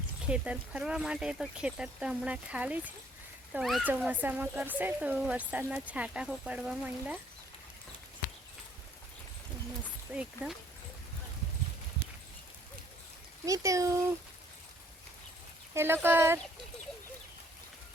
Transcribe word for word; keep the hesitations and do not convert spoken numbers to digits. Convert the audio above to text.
ખેતર ફરવા માટે. તો ખેતર તો હમણાં ખાલી છે, તો હવે ચોમાસામાં કરશે. તો વરસાદના છાંટા હો પડવા માંડ્યા, મસ્ત એકદમ. મીતુ, હેલો કર.